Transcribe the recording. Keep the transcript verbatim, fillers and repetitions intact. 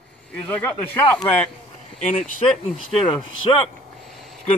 Is I got the shop vac and it's sitting instead of suck. It's gonna